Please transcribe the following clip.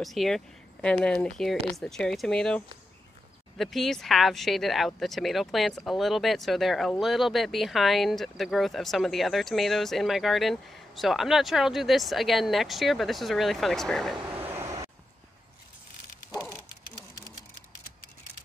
Here, and then here is the cherry tomato. The peas have shaded out the tomato plants a little bit, so they're a little bit behind the growth of some of the other tomatoes in my garden. So I'm not sure I'll do this again next year, but this is a really fun experiment.